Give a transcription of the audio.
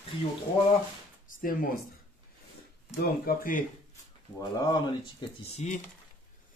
Trio 3 là, c'était un monstre. Donc après, voilà, on a l'étiquette ici.